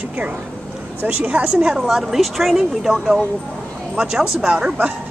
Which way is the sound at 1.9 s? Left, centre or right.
Centre.